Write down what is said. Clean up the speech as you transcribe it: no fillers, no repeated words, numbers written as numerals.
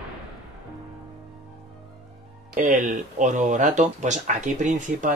El ororato, pues aquí principalmente.